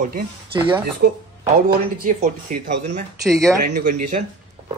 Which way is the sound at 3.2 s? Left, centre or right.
Centre.